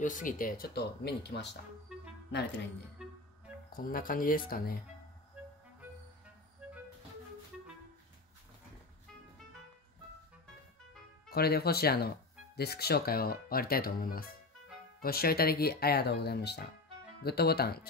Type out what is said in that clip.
良すぎてちょっと目にきました。慣れてないんで。こんな感じですかね。これでフォシアのデスク紹介を終わりたいと思います。ご視聴いただきありがとうございました。グッドボタン、チ